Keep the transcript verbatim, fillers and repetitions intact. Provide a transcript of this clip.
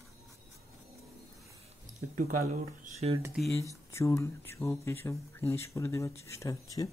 একটু কালোর শেড দিয়ে চুল, চোখ এসব ফিনিশ করে দেওয়ার চেষ্টা হচ্ছে।